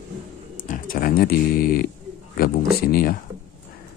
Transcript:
Nah, caranya digabung ke sini ya.